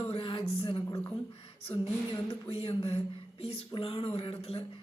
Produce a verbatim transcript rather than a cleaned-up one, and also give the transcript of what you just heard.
ஒரு ஆக்சிஜனை கொடுக்கும். ஸோ நீங்கள் வந்து போய் அந்த பீஸ்ஃபுல்லான ஒரு இடத்துல.